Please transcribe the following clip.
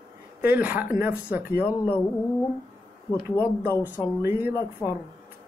الحق نفسك يلا وقوم وتوضى وصلي لك فرض.